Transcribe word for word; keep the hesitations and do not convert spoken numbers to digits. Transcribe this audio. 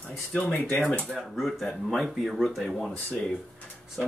I still may damage that root. That might be a root they want to save. So